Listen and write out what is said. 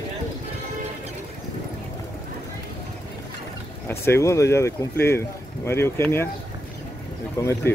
A segundo ya de cumplir María Eugenia el cometido.